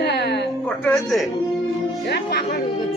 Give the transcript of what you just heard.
কষ্ট হয়েছে? পাগল।